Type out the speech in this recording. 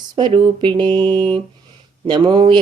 ಸ್ವರೂಪಿಣೇ. ನಮೋ.